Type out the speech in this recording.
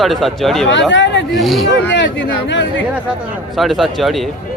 750 अडी आहे बघा, 750 अडी आहे.